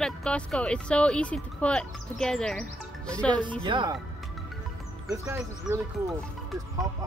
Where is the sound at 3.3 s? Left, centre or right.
Centre.